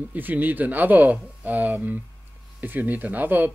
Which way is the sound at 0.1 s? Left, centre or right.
Right.